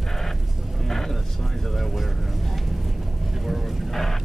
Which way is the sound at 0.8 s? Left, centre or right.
Centre.